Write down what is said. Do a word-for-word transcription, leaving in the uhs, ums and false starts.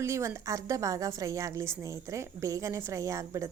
ಇಲ್ಲಿ ಒಂದು ಅರ್ಧ ಭಾಗ ಫ್ರೈ ಆಗಲಿ ಸ್ನೇಹಿತರೆ, ಬೇಗನೆ ಫ್ರೈ ಆಗಿಬಿಡುತ್ತೆ.